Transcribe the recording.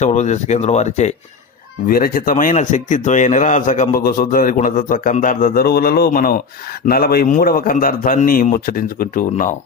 కేంద్రం వారిచే విరచితమైన శక్తిద్వయ నిరాసకంబకు శుద్ధ గుణతత్వ కందార్థ దరువులలో మనం 43వ కందార్థాన్ని ముచ్చటించుకుంటూ ఉన్నాం.